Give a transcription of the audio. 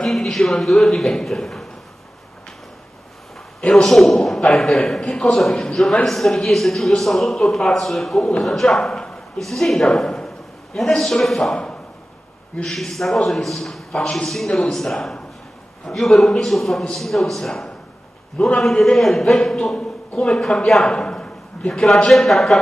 Dicevano mi dovevo dimettere. Ero solo, apparentemente. Che cosa fece? Un giornalista mi chiese giù, io stavo sotto il palazzo del comune, sa già, disse: sindaco, e adesso che fa? Mi uscì sta cosa e disse: faccio il sindaco di strada. Io per un mese ho fatto il sindaco di strada. Non avete idea il vento come è cambiato, perché la gente ha capito.